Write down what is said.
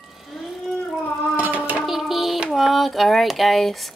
Ewok. All right, guys.